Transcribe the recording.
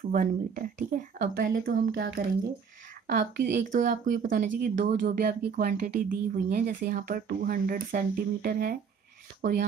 1 metre, ठीक है। अब पहले तो हम क्या करेंगे, आपकी एक तो आपको ये पता होना चाहिए कि दो जो भी आपकी क्वांटिटी दी हुई है, जैसे यहाँ पर 200 सेंटीमीटर है और यहाँ।